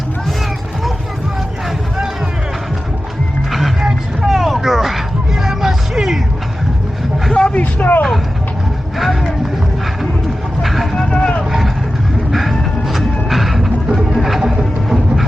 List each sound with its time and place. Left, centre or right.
3.8 s vehicle: centre
4.4 s music: centre
7.3 s vehicle: left
7.6 s a sound: left
10.6 s vehicle: centre
11.0 s vehicle: centre
12.3 s music: centre